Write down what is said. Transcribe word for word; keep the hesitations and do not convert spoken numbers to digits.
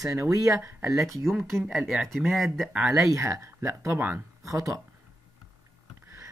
الثانوية التي يمكن الاعتماد عليها. لا طبعا خطأ.